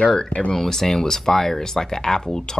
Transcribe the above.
Everyone was saying was fire. It's like an apple tart.